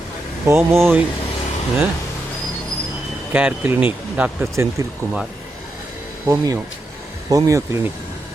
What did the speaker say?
Homo care clinic, doctor Senthilkumar, homeo clinic.